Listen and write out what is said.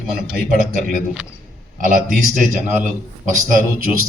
మనం భయపడక్కర్లేదు. అలా తీస్తే జనాలు వస్తారు, చూస్తారు.